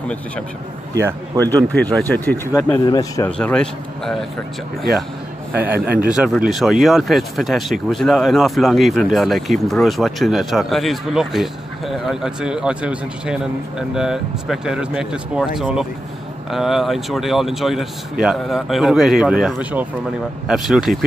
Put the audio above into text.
Come into the championship. Yeah, well done, Peter. I think you got man of the match there, is that right? Correct, yeah. Yeah, and deservedly so. You all played fantastic. It was an awful long evening there, like even for us watching that soccer. That is, but look, yeah. I'd say it was entertaining, and spectators make the sport, so look, I'm sure they all enjoyed it. Yeah, and I hope a great evening, yeah. Bit of a show for them anyway. Absolutely.